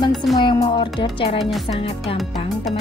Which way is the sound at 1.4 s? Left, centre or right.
Centre.